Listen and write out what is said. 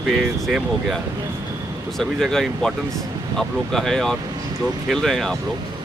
पे सेम हो गया है, तो सभी जगह इम्पोर्टेंस आप लोग का है और जो खेल रहे हैं आप लोग।